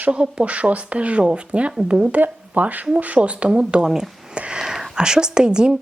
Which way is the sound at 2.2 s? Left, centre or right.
Right.